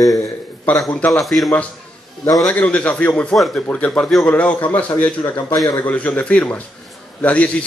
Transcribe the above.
Para juntar las firmas. La verdad que era un desafío muy fuerte, porque el Partido Colorado jamás había hecho una campaña de recolección de firmas. Las 17